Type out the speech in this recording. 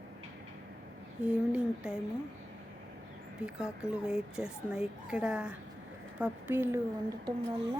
Evening time పీకాకులు wait చేస్తున్నాయి. ఇక్కడ పప్పీలు ఉండటం వల్ల.